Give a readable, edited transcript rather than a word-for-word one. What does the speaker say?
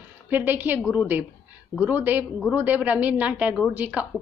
फिर देखिए गुरुदेव रविन्द्रनाथ टैगोर जी का।